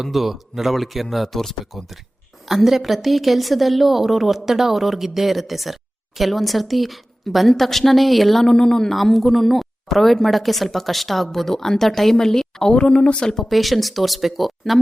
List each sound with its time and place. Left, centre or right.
0.0 s a man's voice: centre
2.6 s speech: centre
8.4 s speech: left
8.9 s speech: centre
12.8 s speech: left
13.4 s speech: centre